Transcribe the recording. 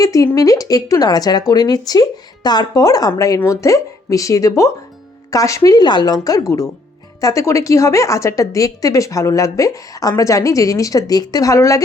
3 minute একটু নাড়াচাড়া করে নিচ্ছি। তারপর আমরা এর মধ্যে মিশিয়ে দেব কাশ্মীরি লাল লঙ্কার গুঁড়ো। তাতে করে কি হবে, আচারটা দেখতে বেশ ভালো লাগবে। আমরা জানি যে জিনিসটা দেখতে ভালো লাগে।